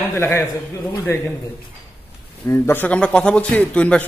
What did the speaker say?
লেখাই আছে, রুবুল দেয় এখানে। দর্শক, আমরা কথা বলছি তুহিন ভাইয়ের।